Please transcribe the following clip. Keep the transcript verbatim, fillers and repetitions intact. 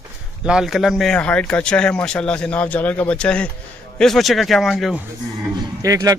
लाल colour में है, height का अच्छा है माशाल्लाह से, नाफ जालर का बच्चा है। इस बच्चे का क्या मांग रहे हो? एक लाख।